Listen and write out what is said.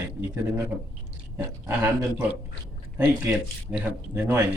อีกทีนึงนะครับ เนี่ยอาหารเป็นพวก ให้เกรดนะครับน้อยๆ